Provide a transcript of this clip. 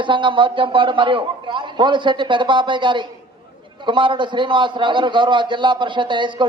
సంఘం మోర్జంపాడు మరియు పోలిశెట్టి పెదపాపయ్య గారి కుమారుడు శ్రీనివాసరావు గారు గౌరవ జిల్లా పరిషత్ హై స్కూల్.